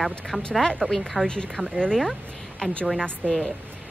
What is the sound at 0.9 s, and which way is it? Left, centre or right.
Speech, centre.